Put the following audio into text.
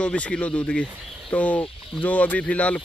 24 kilo दूध की। तो जो अभी फ़िलहाल।